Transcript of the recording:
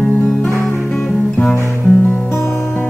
(no speech)